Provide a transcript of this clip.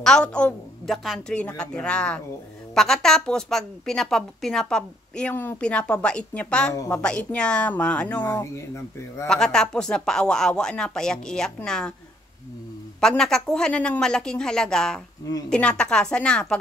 Out of the country nakatira. Oo. Pagkatapos, pag yung pinapabait niya pa, mabait niya, maano. Nahingi ng pera. Pagkatapos na paawa-awa na, paiyak-iyak na. Pag nakakuha na ng malaking halaga, tinatakasan na. Pag